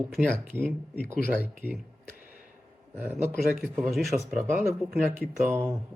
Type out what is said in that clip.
Włókniaki i kurzajki. No kurzajki jest poważniejsza sprawa, ale włókniaki to